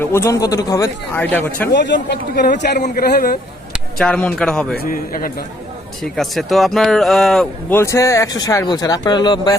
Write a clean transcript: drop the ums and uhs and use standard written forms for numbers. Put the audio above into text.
ওজন কতটুকু হবে আইডিয়া করছেন? ওজন কত করে হবে? 4 মণ করে হবে। 4 মণ করে হবে। জি, একটা। ঠিক আছে। তো আপনার বলছে 160 বলছে, আর আপনার হলো।